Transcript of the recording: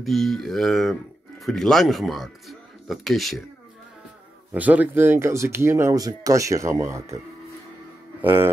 Voor die lijm gemaakt. Dat kistje. Dan zat ik te denken, als ik hier nou eens een kastje ga maken.